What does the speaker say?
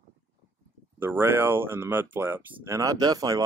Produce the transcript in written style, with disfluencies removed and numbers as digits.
The rail and the mud flaps. And I definitely